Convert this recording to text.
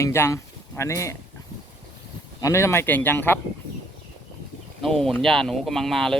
ก่งจังวันนี้ทำไมเก่งจังครับ นู่นย่าหนูกำลังมาเลย